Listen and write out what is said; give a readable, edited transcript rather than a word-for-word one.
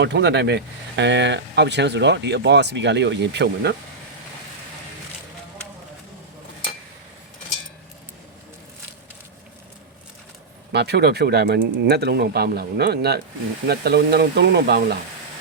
ထုံးစံတိုင်းပဲအဲအောက်ခြမ်းဆိုတော့ဒီအပေါ်စပီကာလေးကိုအရင်ဖြုတ်မယ်နော်မဖြုတ်တော့ဖြုတ်တိုင်းမှာနတ်တလုံးတော့ပါမလာဘူးနော်။နတ်တလုံးနှလုံးသုံးလုံးတော့ပါမလာ။